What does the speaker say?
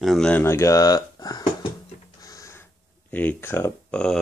And then I got a cup